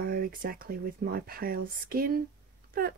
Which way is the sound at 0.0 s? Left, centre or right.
Right.